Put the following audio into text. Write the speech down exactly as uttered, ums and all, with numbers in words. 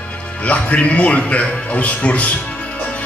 Lacrimi multe au scurs.